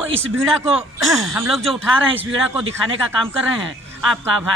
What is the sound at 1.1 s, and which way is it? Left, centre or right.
Speech, centre.